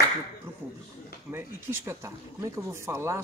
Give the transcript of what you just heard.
para o público. Né? E que espetáculo? Como é que eu vou falar